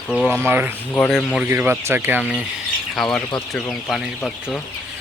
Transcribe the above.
তো আমার ঘরে মুরগির বাচ্চাকে আমি খাবার পাত্র এবং পানির পাত্র।